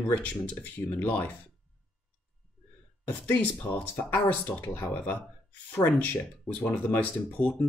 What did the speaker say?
Enrichment of human life. Of these parts, for Aristotle, however, friendship was one of the most important.